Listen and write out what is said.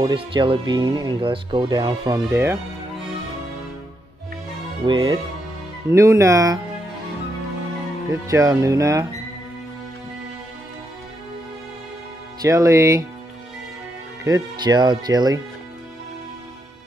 This jelly bean and let's go down from there with Nuna. Good job, Nuna. Jelly. Good job, Jelly.